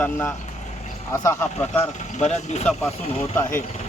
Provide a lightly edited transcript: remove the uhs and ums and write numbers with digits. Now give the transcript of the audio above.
त्यांना असा हा प्रकार बऱ्याच दिवसापासून होत आहे.